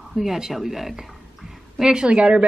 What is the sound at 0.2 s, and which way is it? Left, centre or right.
Speech, centre.